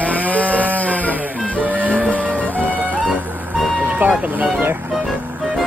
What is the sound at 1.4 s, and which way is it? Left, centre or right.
Music, left.